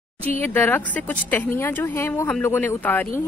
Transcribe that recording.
जी ये दरख्त से कुछ टहनियाँ जो हैं वो हम लोगों ने उतारी।